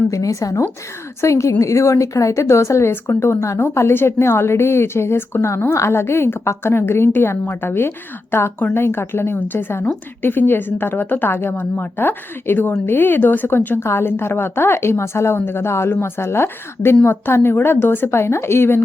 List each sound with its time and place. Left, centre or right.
0.1 s a woman's voice: left